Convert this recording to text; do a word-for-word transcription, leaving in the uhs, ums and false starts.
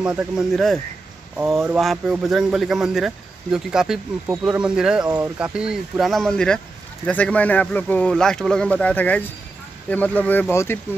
माता का मंदिर है और वहाँ पे वो बजरंग बली का मंदिर है, जो कि काफ़ी पॉपुलर मंदिर है और काफ़ी पुराना मंदिर है। जैसे कि मैंने आप लोग को लास्ट ब्लॉग में बताया था गाइज, ये मतलब बहुत ही।